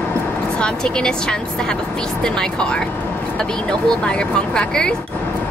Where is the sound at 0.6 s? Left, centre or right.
Centre.